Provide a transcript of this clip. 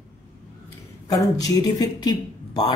কারণ Z effective.